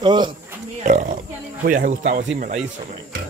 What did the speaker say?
Pues ya Gustavo sí me la hizo, man.